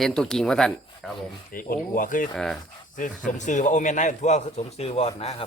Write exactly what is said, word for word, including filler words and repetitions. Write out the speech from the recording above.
เห็นตัวจริงว่าท่าน ครับผมสีอ่อนอัวคือ อ่า คือสมซื่อว่าโอเมนนายอ่อนทั่วคือสมซื่อว่านะครับ